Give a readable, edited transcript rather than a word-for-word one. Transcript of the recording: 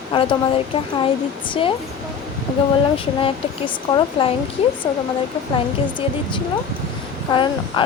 আর তোমাদেরকে হাই দিচ্ছে। ওকে বললাম শোনা একটা কিস করো, ফ্লাইং কিস। ও তোমাদেরকে ফ্লাইং কিস দিয়ে দিচ্ছিলো, কারণ।